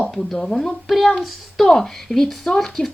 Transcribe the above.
Стопудово, ну прям 100%.